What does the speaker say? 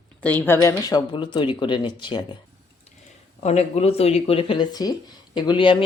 তো এইভাবে আমি সবগুলো তৈরি করে নিচ্ছি। আগে অনেকগুলো তৈরি করে ফেলেছি। এগুলি আমি।